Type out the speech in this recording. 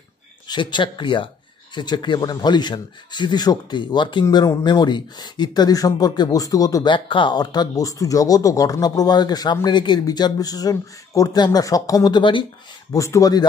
স্বেচ্ছাক্রিয়া, স্বেচ্ছাক্রিয়া মানে ভলিশন, স্মৃতিশক্তি, working memory ইত্যাদি সম্পর্কে বস্তুগত ব্যাখ্যা, অর্থাৎ বস্তু জগৎ ও ঘটনা প্রবাহকে সামনে রেখে বিচার বিশ্লেষণ করতে আমরা সক্ষম হতে পারি। বস্তুবাদী।